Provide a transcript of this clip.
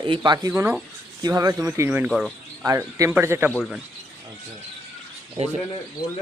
এই পাখিগুলো কীভাবে তুমি ট্রিটমেন্ট করো আর টেম্পারেচারটা বলবেন। আচ্ছা, গোল্ডেন।